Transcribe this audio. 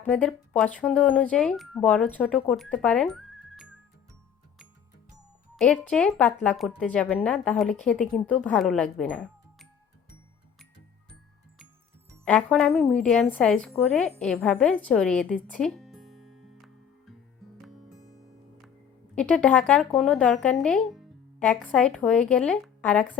আপনাদের পছন্দ অনুযায়ী বড় ছোট করতে পারেন। এর চেয়ে পাতলা করতে যাবেন না, তাহলে খেতে কিন্তু ভালো লাগবে না। এখন আমি মিডিয়াম সাইজ করে এভাবে ছড়িয়ে দিচ্ছি। এটা ঢাকার কোনো দরকার নেই, এক সাইড হয়ে গেলে আর এক